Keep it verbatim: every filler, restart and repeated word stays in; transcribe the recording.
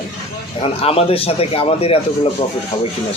এখন আমাদের সাথে কি আমাদের এতগুলো প্রফিট হবে কিনা।